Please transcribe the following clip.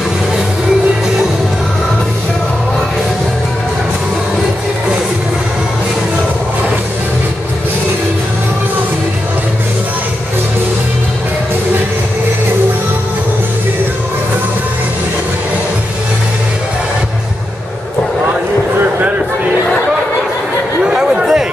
Oh, you deserve better, Steve. I would think.